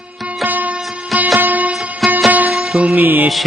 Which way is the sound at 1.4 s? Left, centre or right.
Right.